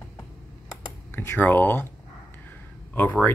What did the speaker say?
Control, overwrite.